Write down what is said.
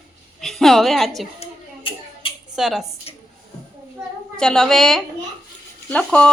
હવે સાચું, સરસ. ચલો, હવે લખો.